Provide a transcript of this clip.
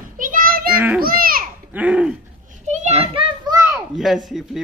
He got a good flip. He got a good flip. Yes, he flipped.